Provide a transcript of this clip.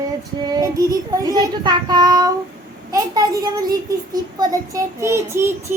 হয়েছে। দিদি। দিদি, একটু তাকাও। এই তো দিদি আমার লিপস্টিক পরেছে। ছি ছি ছি।